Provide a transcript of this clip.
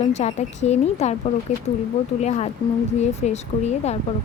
চাটা খেয়ে নিই, তারপর ওকে তুলবো, তুলে হাত মুখ ধুয়ে ফ্রেশ করিয়ে তারপর।